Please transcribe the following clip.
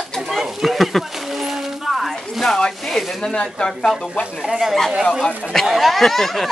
No, I did, and then I felt the wetness. I felt annoyed.